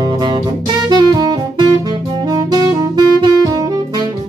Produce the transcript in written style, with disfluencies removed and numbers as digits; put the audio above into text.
(no speech)